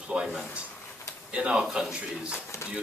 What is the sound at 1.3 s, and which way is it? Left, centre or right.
Speech, centre.